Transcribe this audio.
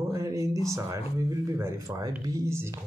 And in this side we will be verify b is equal.